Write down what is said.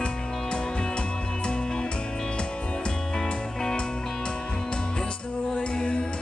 There's no use.